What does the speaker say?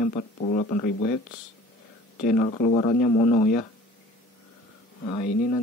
48.000 Hz, channel keluarannya mono ya. Nah, ini.